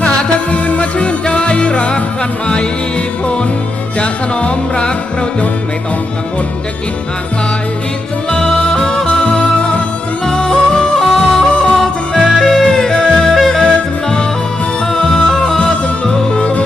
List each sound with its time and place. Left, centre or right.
0.0 s music: left
4.0 s music: left
8.3 s music: centre
10.2 s yodeling: centre
12.4 s music: centre
14.9 s music: centre
15.5 s music: centre
16.4 s music: left